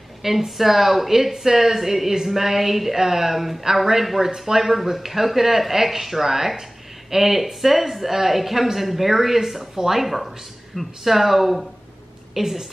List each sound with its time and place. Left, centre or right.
0.2 s speech: centre